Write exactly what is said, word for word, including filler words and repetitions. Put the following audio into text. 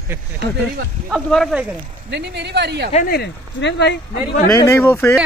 अब दोबारा ट्राई करें। नहीं नहीं मेरी बारी है। नहीं नहीं जुनैद भाई। नहीं नहीं वो फेल।